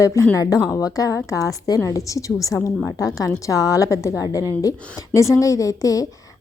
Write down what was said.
వైపులా నడడం అవ్వక కాస్తే నడిచి చూసామన్నమాట. కానీ చాలా పెద్ద గార్డెన్ అండి నిజంగా ఇదైతే.